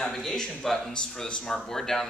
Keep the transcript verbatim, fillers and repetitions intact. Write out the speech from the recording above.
Navigation buttons for the smartboard down.